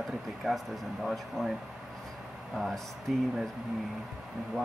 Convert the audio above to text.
Triplicaste en Dogecoin. Steam es mi.